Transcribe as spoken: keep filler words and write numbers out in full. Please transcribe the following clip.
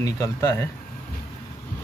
निकलता है।